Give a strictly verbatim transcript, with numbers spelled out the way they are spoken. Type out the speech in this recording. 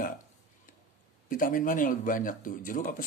Vitamin mana yang lebih banyak tuh? Jeruk apa?